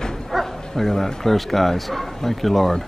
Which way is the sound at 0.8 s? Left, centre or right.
Centre.